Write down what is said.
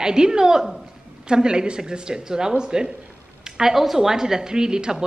I didn't know something like this existed, so that was good. I also wanted a 3-liter bottle.